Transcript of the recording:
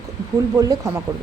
ভুল বললে ক্ষমা করবেন।